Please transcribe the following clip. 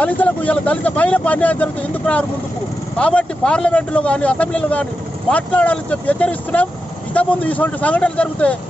దళితులకు ఇలా దళిత మహిళకు అన్యాయం జరిగితే ఎందుకు రారు ముందుకు? కాబట్టి పార్లమెంటులో కానీ అసెంబ్లీలో కానీ మాట్లాడాలని చెప్పి హెచ్చరిస్తున్నాం. ఇక ముందు ఇటువంటి సంఘటనలు జరిగితే.